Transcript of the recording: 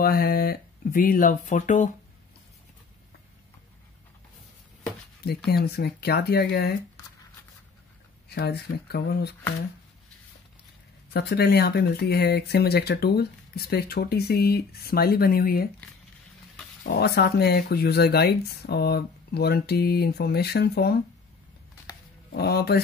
है we love photo. देखते हैं हम इसमें क्या दिया गया है। शायद इसमें कवर हो सकता है। सबसे पहले यहाँ पे मिलती है एक SIM ejector tool. इस पर एक छोटी सी स्माइली बनी हुई है और साथ में है कुछ यूज़र गाइड्स और warranty information form. और पर।